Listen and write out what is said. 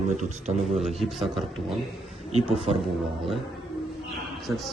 Ми тут встановили гіпсокартон і пофарбували. Це все.